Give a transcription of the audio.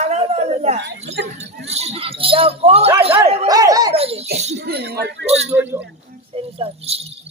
இல்ல. என் கோவத்தை டேய், டேய், டேய். கூடாது. ஐயோ, ஐயோ, ஐயோ. சரி சார்.